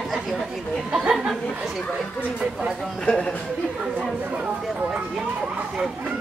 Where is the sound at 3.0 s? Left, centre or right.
Centre.